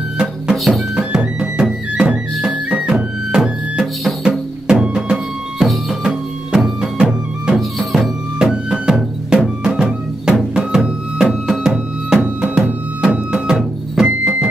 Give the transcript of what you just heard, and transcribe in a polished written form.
(no speech)